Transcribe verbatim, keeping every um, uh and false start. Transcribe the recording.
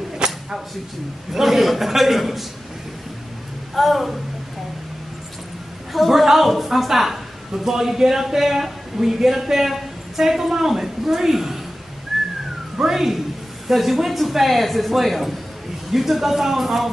I'll shoot you. Go ahead. Oh, okay. Hello. Oh, I'm sorry. Before you get up there, when you get up there, take a moment, breathe. Breathe. Because you went too fast as well. You took us on on.